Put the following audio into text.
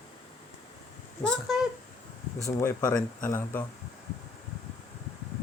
Bakit? Gusto mo iparent na lang to?